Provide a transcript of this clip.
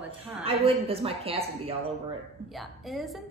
The time. I wouldn't, because my cats would be all over it. Yeah, isn't